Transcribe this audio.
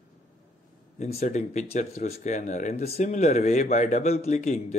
Inserting picture through scanner. In the similar way, by double clicking the